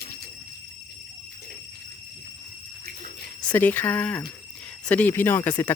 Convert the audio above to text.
สวัสดีค่ะ สวัสดีพี่น้องเกษตร